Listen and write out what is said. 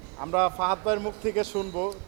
আমরা ফাহাদ ভাইয়ের মুখ থেকে শুনবো।